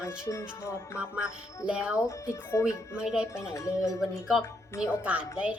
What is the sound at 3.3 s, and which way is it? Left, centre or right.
Speech, left.